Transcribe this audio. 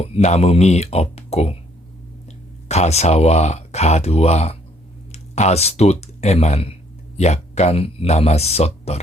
남음이 없고 가사와 가드와 아스돗에만 약간 남았었더라.